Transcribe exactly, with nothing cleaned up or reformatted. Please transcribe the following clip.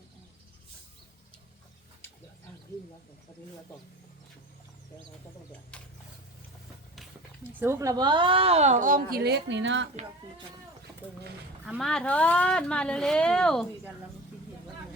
เดี๋ยวทางขึ้นแล้วก่อนตอนนี้แล้วก่อน เดี๋ยวเราก็ต้องไป สุกแล้วบ่ อ้อมขี้เล็กนี่เนาะ อามาทอนมาเร็ว คุยกันแล้วคิดเห็นว่า